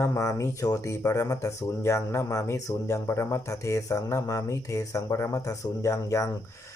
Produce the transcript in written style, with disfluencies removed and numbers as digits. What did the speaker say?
Namāmi jotiparamatthasuññaṃ, namāmi suññaṃ paramatthadesaṃ, namāmi desaṃ paramatthasuññaṃ. Yaṃ